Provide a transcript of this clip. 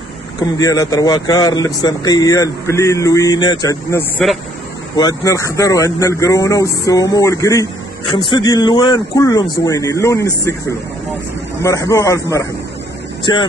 الكم ديالها trois quarts، لبسه نقية، ال pli، اللوينات، عندنا الزرق وعندنا الخضر وعندنا ال grenat وال saumon وال gris، خمسة ديال الألوان كلهم زوينين، اللون ينسيك في اللون. مرحبا وألف مرحبا.